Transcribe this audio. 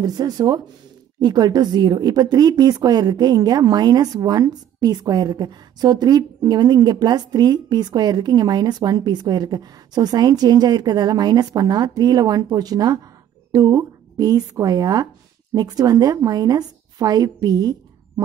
வந்துருச்சு. So equal to 0. இப்போ 3 B square இருக்குது, இங்கே -1 பி ஸ்கொயர் இருக்குது. ஸோ 3 இங்கே வந்து இங்கே ப்ளஸ் 3 பி ஸ்கொயர் இருக்குது, இங்கே -1 பி ஸ்கொயர் இருக்குது. So sign change ஆகிருக்கிறதால minus பண்ணால் 3ல் 1 போச்சுன்னா 2 B square. Next வந்து -5 பி.